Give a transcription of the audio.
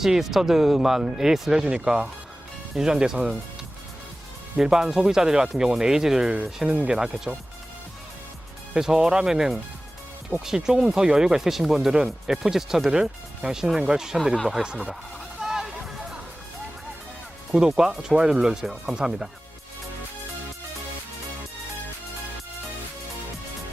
Stud만 AS를 해주니까 인조잔디에서는 일반 소비자들 같은 경우는 AG를 신는 게 낫겠죠. 근데 저라면은 혹시 조금 더 여유가 있으신 분들은 FG stud를 그냥 신는 걸 추천드리도록 하겠습니다. 구독과 좋아요 눌러주세요. 감사합니다.